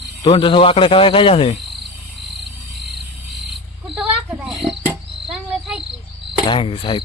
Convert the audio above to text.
तोंड तसं वाकडं करायला काय झालंय? कुठं वाकड आहे? चांगलं आहे की. चांगलं.